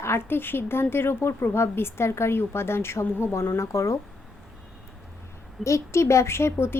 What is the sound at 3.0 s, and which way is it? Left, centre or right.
Speech, left.